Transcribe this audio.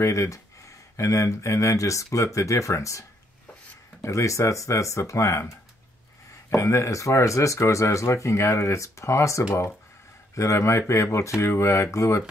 And then just split the difference. At least that's the plan. And as far as this goes, I was looking at it, it's possible that I might be able to glue it.